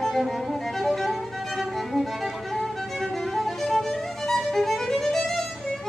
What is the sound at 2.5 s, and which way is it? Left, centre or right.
Violin, centre.